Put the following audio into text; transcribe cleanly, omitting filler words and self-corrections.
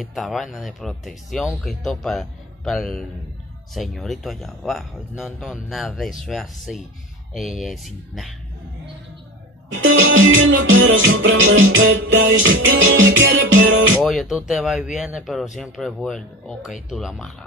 Esta vaina de protección, que esto para el señorito allá abajo. No, no, nada de eso es así. Sin nada. Te va y viene, pero siempre me espera. Dice que no me quiere, pero Oye, tú te vas y vienes, pero siempre vuelves. Ok, tú la amarras.